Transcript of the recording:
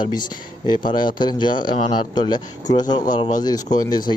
Biz para yatırınca hemen artık öyle. Küresel olarak WazirX Coin'de.